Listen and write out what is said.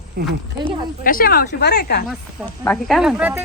कसे आहे मावशी, बरं आहे का? बाकी काय म्हणता?